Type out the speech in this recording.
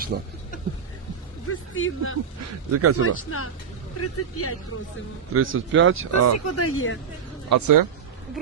Безцінна, Яка ціна? Смачна. 35 просимо. 35, Хто скільки дає? А це?